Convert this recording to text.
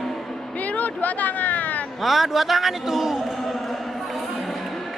Biru dua tangan. Ah, dua tangan itu.